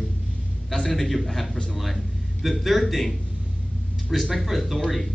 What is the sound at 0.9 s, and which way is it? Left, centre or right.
Speech, centre.